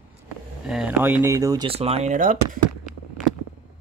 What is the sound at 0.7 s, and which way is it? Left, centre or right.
Speech, centre.